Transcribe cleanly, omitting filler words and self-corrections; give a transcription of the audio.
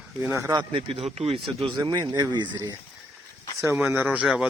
Виноград не підготується до зими, не визріє. Це в мене рожева.